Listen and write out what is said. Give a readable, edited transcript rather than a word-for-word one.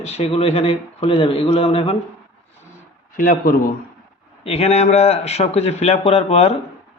সেগুলো এখানে খুলে যাবে। এগুলো আমরা এখন ফিল আপ করব। এখানে আমরা সব কিছু ফিল আপ করার পর।